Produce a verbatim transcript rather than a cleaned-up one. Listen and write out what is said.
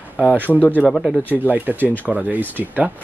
সুন্দর যে ব্যাপারটা, এটা হচ্ছে এই লাইটটা চেঞ্জ করা যায়, এই স্টিকটা।